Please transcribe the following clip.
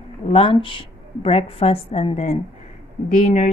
Lunch, breakfast, and then dinner.